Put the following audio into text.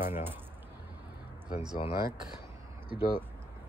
Wędzonek i do.